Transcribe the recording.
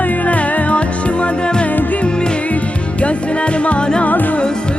Açma demedim mi? Gözler manalı.